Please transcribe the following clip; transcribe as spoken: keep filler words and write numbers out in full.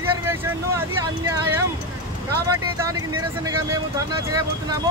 Reservation అది అన్యాయం కాబట్టి దానికి నిరసనగా మేము ధర్నా చేయబోతున్నాము.